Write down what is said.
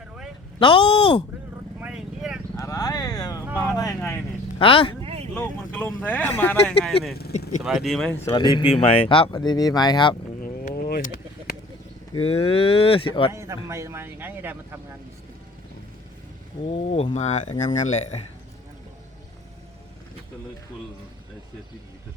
โน อะไรมาได้ยังไงนี่ ฮะ โลกมันกลมแท้มาได้ยังไงนี่ สบายดีไหมสวัสดีปีใหม่ ครับสวัสดีปีใหม่ครับ โอ้ย คือสิอด ทำไมมายังไงได้มาทำงานอยู่สตึก โอ้ มางั้นงั้นแหละ ก็เลยคุณเสียที่